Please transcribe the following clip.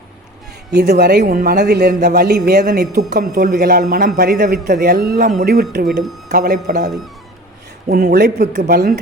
இதுவரை உன் மனதில் இருந்த வலி, வேதனை, துக்கம், தோல்விகளால் மனம் பரிதவித்தது எல்லாம் முடிவுற்றுவிடும். கவலைப்படாதே. உன் உழைப்புக்கு பலன்.